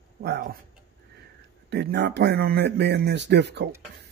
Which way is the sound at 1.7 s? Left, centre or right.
Right.